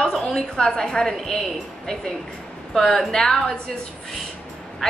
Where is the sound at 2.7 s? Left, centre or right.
Centre.